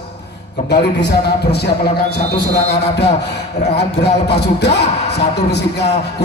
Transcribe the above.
Kembali di sana bersiap melakukan satu serangan, ada Andra lepas sudah satu resipnya.